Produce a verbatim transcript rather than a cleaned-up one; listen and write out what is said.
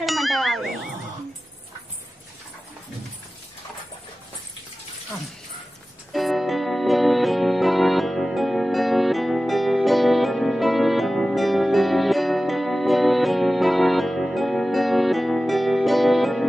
మంట.